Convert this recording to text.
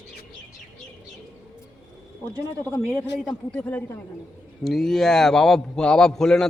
ওর জন্যই তো তোকে মেরে ফেলে দিতাম, পুঁতে ফেলে দিতাম এখানে। ইয়া বাবা, বাবা ভোলেনাথ।